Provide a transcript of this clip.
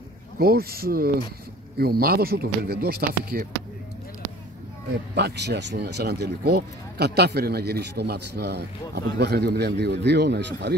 Coach, η ομάδα σου, το Βελβεντό, στάθηκε επάξια σε έναν τελικό, κατάφερε να γυρίσει το μάτς από το που έχανε 2-0-2-2, να ισοφαρίσει.